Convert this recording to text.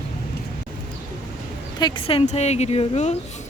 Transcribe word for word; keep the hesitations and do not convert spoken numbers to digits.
Tek Senta'ya giriyoruz.